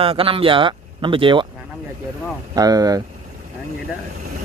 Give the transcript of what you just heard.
cả 5 giờ á, 5 giờ chiều á. Là 5 giờ chiều đúng không? Ừ. À, vậy đó.